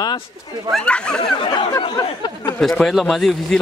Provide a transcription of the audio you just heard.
Más. Después lo más difícil.